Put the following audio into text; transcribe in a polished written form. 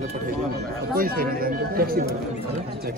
कोही छैन।